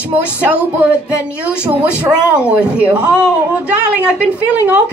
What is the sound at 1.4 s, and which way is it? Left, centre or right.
Music, centre.